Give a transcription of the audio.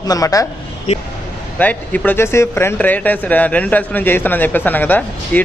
అనమాట. రైట్, ఇప్పుడు వచ్చేసి ఫ్రంట్ రైట్ tyres రెండు టైర్స్ నేను చేయిస్తానని చెప్పేస్తాను కదా. ఈ